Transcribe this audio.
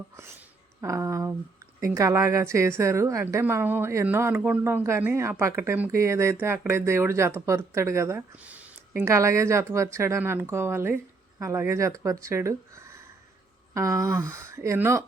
ఇంకా అలాగా చేశారు. అంటే మనం ఎన్నో అనుకుంటాం కానీ ఆ పక్క టైంకి ఏదైతే అక్కడే దేవుడు జతపరుస్తాడు కదా, ఇంకా అలాగే జతపరిచాడు అని అనుకోవాలి. అలాగే జతపరిచాడు. ఎన్నో.